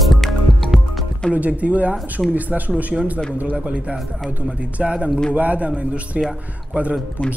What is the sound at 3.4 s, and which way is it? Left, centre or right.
Speech, right.